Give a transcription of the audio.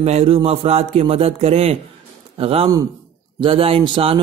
महरूम अफराद की मदद करें, गम ज़दा इंसानों।